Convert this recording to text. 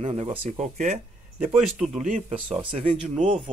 Né? Um negocinho qualquer. Depois de tudo limpo, pessoal, você vem de novo.